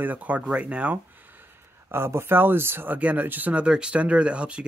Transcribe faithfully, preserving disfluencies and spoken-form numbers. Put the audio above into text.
The card right now. Uh, but Foul is, again, just another extender that helps you get.